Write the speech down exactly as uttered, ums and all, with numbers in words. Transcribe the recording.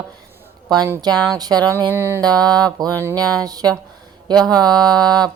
पञ्चाक्षरमिदं पुण्यस्य यः।